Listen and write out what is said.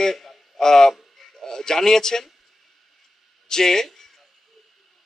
জানিয়েছেন যে।